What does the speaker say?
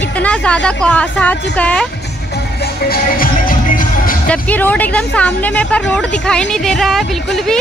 इतना ज़्यादा कुहासा आ चुका है, जबकि रोड एकदम सामने में, पर रोड दिखाई नहीं दे रहा है बिल्कुल भी।